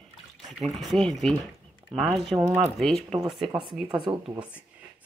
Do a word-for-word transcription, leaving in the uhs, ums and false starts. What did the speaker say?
Você tem que ferver mais de uma vez para você conseguir fazer o doce.